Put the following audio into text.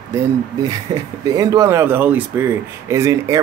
Then the indwelling of the Holy Spirit is in